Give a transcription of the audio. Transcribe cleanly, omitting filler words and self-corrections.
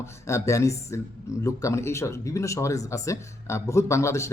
Venice, লুক্কা, মানে এই বিভিন্ন শহরে আছে বহুত বাংলাদেশি।